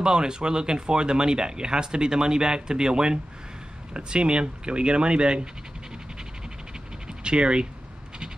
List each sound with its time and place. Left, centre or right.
0.0 s speech: centre
7.2 s speech: right